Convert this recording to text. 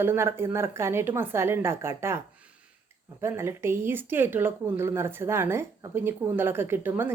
നിറക്കാനായിട്ട് മസാല ഉണ്ടാക്കാം കേട്ടോ. അപ്പം നല്ല ടേസ്റ്റി ആയിട്ടുള്ള കൂന്തൽ നിറച്ചതാണ്. അപ്പോൾ ഇനി കൂന്തളൊക്കെ കിട്ടുമ്പോൾ.